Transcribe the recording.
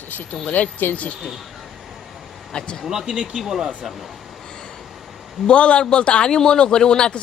System করে, chain system. আচ্ছা, ওনাকে নিয়ে কি বলা আছে আপনার? বলার বলতে আমি মনে করি ওনাকে।